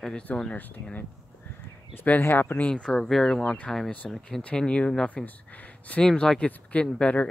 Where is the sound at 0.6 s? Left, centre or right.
Left.